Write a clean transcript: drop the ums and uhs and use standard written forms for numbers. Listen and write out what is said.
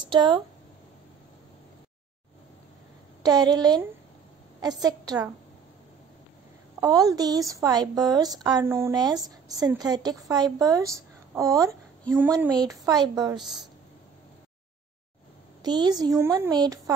Terylene, etc. All these fibers are known as synthetic fibers or human-made fibers. These human-made